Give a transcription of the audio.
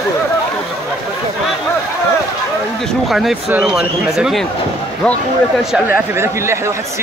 ولدي شنو وقع هنايا؟ السلام عليكم. بعدا كاين خويا كان شعل العافية، بعدا كاين لاحظ واحد.